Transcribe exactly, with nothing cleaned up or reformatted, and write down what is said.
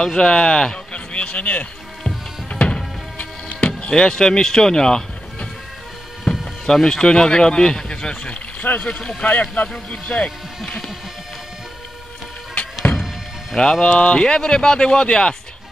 Dobrze. Okazuje, że nie. Jeszcze miszczunio. Co miszczunio zrobi? Takie rzeczy. Przerzuć mu kajak na drugi brzeg. Brawo. I everybody odjazd.